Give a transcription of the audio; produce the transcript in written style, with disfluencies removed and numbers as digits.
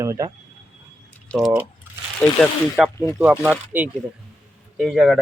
এটা। তো এইটার পিক আপ কিন্তু আপনার এই যে দেখেন এই জায়গাটা।